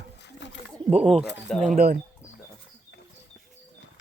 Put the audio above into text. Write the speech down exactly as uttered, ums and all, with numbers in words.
Buo. Hanggang doon.